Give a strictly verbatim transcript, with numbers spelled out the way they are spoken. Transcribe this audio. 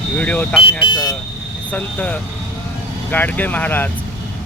Video टाकण्याचं संत गाडगे महाराज.